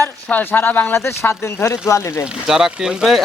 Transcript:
সারা বাংলাদেশ 7 দিন ধরে দোয়া নেবে। যারা কিনবে।